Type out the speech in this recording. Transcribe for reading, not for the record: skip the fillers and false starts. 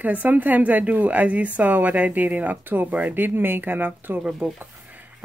Because sometimes I do, as you saw what I did in October, I did make an October book.